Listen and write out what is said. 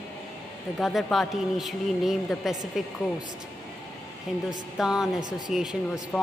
The Ghadar Party, initially named the Pacific Coast Hindustan Association, was formed.